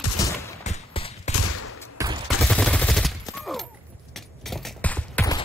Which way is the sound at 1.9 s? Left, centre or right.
Centre.